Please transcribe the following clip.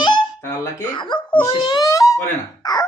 তারা আল্লাহকে বিশ্বাস করে না।